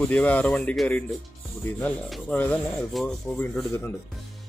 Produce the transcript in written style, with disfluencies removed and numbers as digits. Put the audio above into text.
പുതിയ വേറെ വണ്ടി കയറിയിട്ടുണ്ട്. പുതിയതല്ല, പഴയ തന്നെ, അതിപ്പോൾ വീണ്ടും എടുത്തിട്ടുണ്ട്.